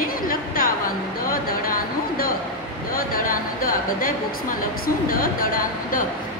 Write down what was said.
લખતા આવવાનું. દ દડાનો દ, દ દડાનો દ. આ બધા બોક્સમાં લખશું દ દડાનો દ.